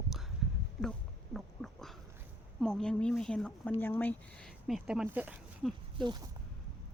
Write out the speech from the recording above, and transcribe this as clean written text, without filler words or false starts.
ดกดกดก มองยังนี้ไม่เห็นหรอกมันยังไม่ นี่แต่มันก็ ดู